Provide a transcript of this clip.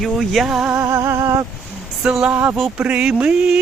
Я. Славу прийми.